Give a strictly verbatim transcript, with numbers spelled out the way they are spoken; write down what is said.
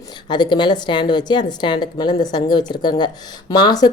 அதுக்கு மேலே ஸ்டாண்டு வச்சு அந்த ஸ்டாண்டுக்கு மேலே இந்த சங்கு வச்சுருக்காங்க. மாதம்.